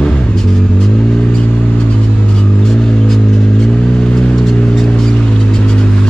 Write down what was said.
(no speech)